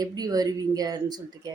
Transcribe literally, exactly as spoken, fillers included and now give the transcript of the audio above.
எப்படி வருவீங்கன்னு சொல்லிட்டு கே.